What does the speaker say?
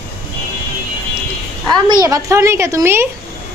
মাইয়া, ভাত খাও নাই কে তুমি?